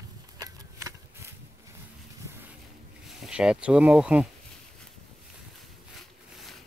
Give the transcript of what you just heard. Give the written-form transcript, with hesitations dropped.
Gescheit zumachen.